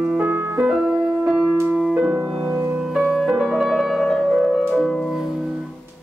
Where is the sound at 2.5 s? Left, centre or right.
Right.